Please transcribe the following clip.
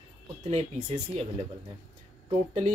उतने पीसेस ही अवेलेबल हैं। टोटली।